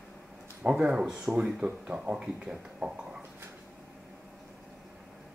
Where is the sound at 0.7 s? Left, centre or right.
Centre.